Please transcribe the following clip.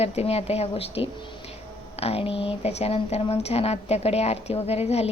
करते मी आता ह्या गोष्टी. आणि त्याच्यानंतर मग छान आत्याकडे आरती वगैरे झाली.